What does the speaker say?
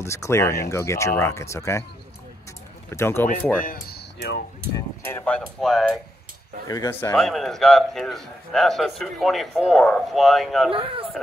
Is clear and you can go get your rockets, okay? But don't go before. Is, you know, indicated by the flag. Here we go, Simon. Simon has got his NASA 224 flying on an